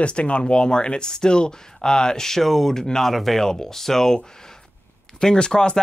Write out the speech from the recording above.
Listing on Walmart, and it still showed not available. So fingers crossed.